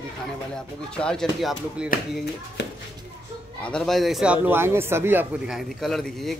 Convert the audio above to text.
दिखाने वाले हैं आप लोग की चार चरखी आप लोग के लिए रखी गई है। अदरवाइज ऐसे आप लोग आएंगे सभी आपको दिखाएंगे। कलर देखिए, एक।